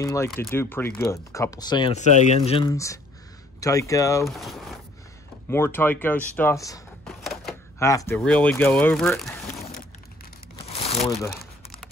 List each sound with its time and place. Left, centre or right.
0.0 s speech: centre
10.5 s crumpling: centre
11.0 s speech: centre